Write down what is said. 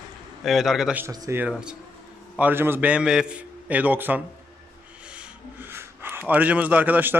Evet arkadaşlar, size yer versin. Aracımız BMW E90. Aracımızda arkadaşlar.